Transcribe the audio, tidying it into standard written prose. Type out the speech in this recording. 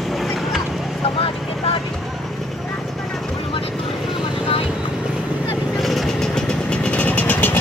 Sama dikit lagi. Belum ada turun, belum ada naik.